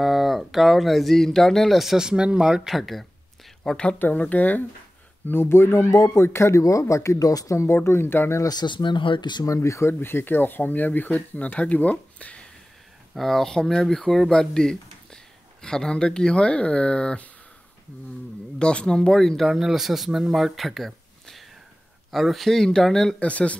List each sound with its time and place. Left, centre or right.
0.0 s speech: centre
2.0 s speech: centre
3.6 s speech: centre
4.2 s speech: left
5.2 s speech: left
6.0 s speech: left
9.5 s speech: left
9.9 s speech: left
13.1 s speech: centre
18.6 s speech: centre
19.4 s speech: centre
23.1 s speech: left